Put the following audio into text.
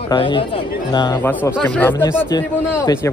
Prahy na Václavském náměstí. Teď je.